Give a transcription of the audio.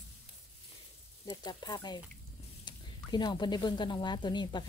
เดี๋ยวจับภาพให้พี่น้องเพิ่นได้เบิ่งกันน้องว่าตัวนี้ปลา